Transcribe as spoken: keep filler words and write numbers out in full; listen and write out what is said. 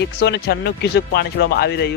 એકસો ને છન્નું ક્યુસેક પાણી છોડવામાં આવી રહ્યું.